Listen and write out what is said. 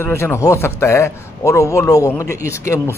Reservation हो सकता है और वो लोग होंगे जो इसके।